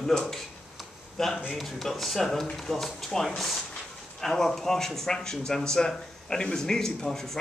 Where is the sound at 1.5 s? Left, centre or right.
Centre.